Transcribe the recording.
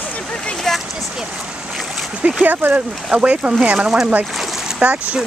This is the perfect rock to skip. Just be careful away from him. I don't want him like back shooting.